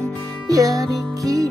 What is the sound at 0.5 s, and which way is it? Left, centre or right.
Music, right.